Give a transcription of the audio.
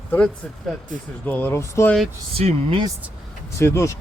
35 тисяч доларів стоїть, 7 місць, сідушки.